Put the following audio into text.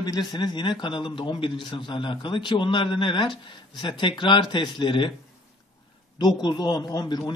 Bilirsiniz yine kanalımda 11. sınıfla alakalı ki onlar da neler? Mesela tekrar testleri 9, 10, 11, 12.